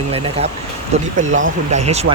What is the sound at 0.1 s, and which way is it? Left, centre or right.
Speech, centre.